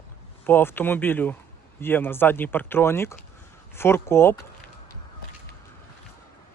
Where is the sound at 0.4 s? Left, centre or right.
Centre.